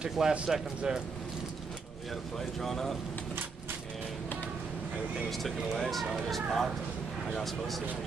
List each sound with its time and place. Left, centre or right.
0.0 s speech: centre
2.3 s speech: centre
5.3 s speech: centre